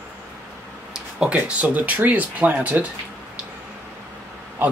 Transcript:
Okay, so the tree is planted. I'll